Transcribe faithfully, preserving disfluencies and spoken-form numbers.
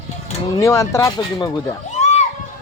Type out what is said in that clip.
निवांत राहतो की मग उद्या.